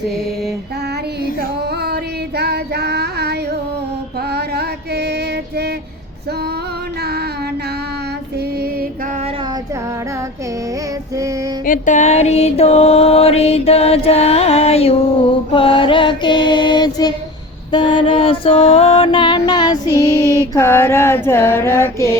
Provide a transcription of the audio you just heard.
છે. તારી દોરી ધજાયો ફરકે છે, સોનાના શિખર ઝળકે છે. એ તારી દોરી ધજાયું ફરકે છે, તારા સોનાના શિખર ઝરકે.